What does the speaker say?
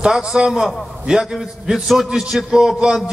Так само, як і відсутність чіткого плану.